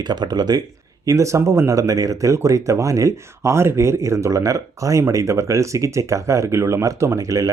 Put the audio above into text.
தெரிவிக்கப்பட்டுள்ளது. இந்த சம்பவம் நடந்த நேரத்தில் குறித்த வானில் 6 பேர் இருந்துள்ளனர். காயமடைந்தவர்கள் சிகிச்சைக்காக அருகிலுள்ள மருத்துவமனைகளில்.